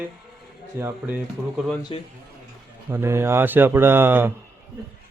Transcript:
જે આપણે પૂરું કરવાનું છે. અને આ છે આપણા.